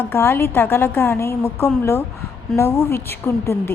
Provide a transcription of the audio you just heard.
గాలి తగలగానే ముఖంలో నవ్వు విచ్చుకుంటుంది.